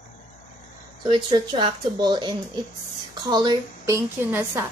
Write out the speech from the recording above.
So it's retractable and it's color pink yung nasa.